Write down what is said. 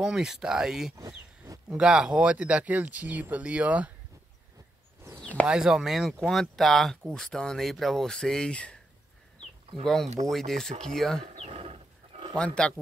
Como está aí um garrote daquele tipo ali, ó. Mais ou menos quanto tá custando aí pra vocês. Igual um boi desse aqui, ó. Quanto tá